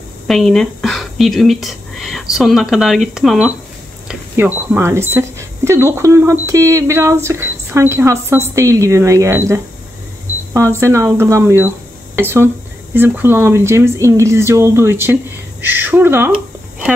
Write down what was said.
Ben yine bir ümit sonuna kadar gittim ama yok maalesef. Bir de dokunmatiği birazcık sanki hassas değil gibime geldi. Bazen algılamıyor. En son bizim kullanabileceğimiz İngilizce olduğu için şurada.